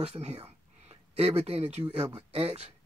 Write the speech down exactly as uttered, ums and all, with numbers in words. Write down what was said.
Trust in him. Everything that you ever ask,